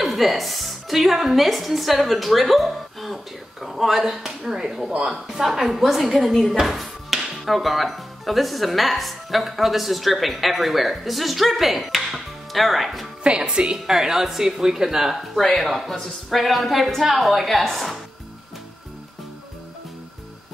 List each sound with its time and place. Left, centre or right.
0.0 s a woman's voice: centre
4.5 s speech: centre
13.2 s speech: right
13.8 s a woman's voice: centre